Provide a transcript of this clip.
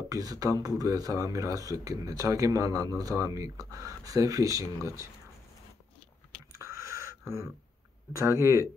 비슷한 부류의 사람이라 할 수 있겠네. 자기만 아는 사람이니까 selfish인 거지. 자기.